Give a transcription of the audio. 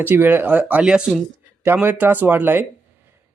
वेळ आली असून त्यामुळे त्रास वाढला आहे.